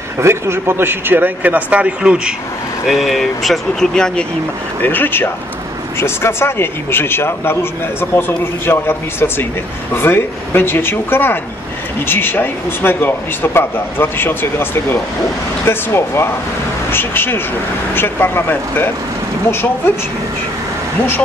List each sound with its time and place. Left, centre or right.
0.2 s a man's voice: right; by 2.3 s centre
2.9 s speech: centre
4.8 s speech: left